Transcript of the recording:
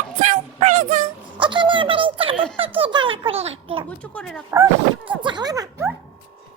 ছাই পড়ে যায়। এখানে আবার এই চাদরটা কে দলা করে রাখলো? উঁচু করে রাখো। উফ, কি জ্বালা বাপু।